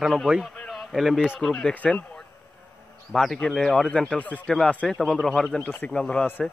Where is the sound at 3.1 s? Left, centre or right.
Centre.